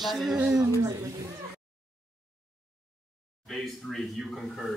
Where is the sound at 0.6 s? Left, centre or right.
Right.